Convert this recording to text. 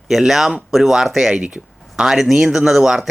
എല്ലാം ഒരു വാർത്തയായിരിക്കും. ആര് നീന്തുന്നത് വാർത്ത.